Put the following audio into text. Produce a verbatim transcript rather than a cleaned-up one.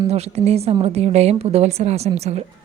സന്തോഷത്തിന്റെയും സമൃദ്ധിയുടെയും പുതുവത്സരാശംസകൾ.